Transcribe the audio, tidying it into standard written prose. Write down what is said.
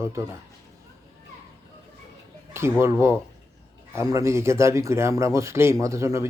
হতো না। কি বলবো, আমরা নিজেকে দাবি করি আমরা মুসলিম, অথচ নবী।